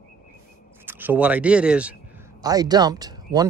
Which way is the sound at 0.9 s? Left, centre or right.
Centre.